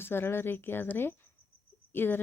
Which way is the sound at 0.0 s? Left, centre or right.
Left.